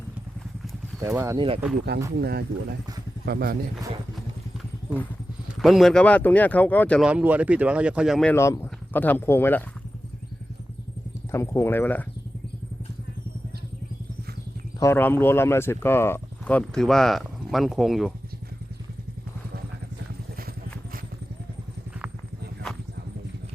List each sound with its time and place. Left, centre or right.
1.0 s speech: centre
2.1 s speech: right
5.6 s speech: centre
11.3 s speech: centre
14.8 s speech: centre